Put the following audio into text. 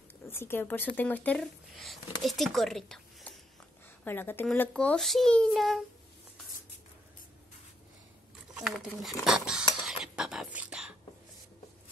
Así que por eso tengo este gorrito. Bueno, acá tengo la cocina. Acá tengo la papa frita.